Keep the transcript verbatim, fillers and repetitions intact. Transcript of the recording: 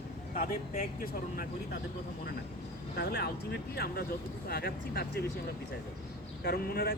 তাদের ত্যাগকে স্মরণ না করি, তাদের কথা মনে না করি, তাহলে আলটিমেটলি আমরা যতটুকু আগাচ্ছি তার চেয়ে বেশি আমরা পিছায় যাব। কারণ মনে রাখবেন।